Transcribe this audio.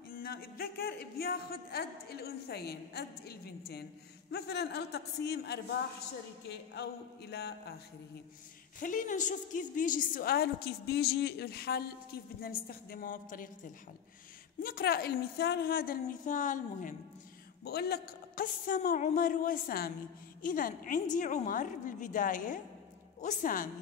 إنه الذكر بياخد قد الأنثيين، قد البنتين مثلا، أو تقسيم أرباح شركة أو إلى آخره. خلينا نشوف كيف بيجي السؤال وكيف بيجي الحل، كيف بدنا نستخدمه بطريقة الحل. نقرأ المثال، هذا المثال مهم. بقول لك قسم عمر وسامي. إذا عندي عمر بالبداية وسامي.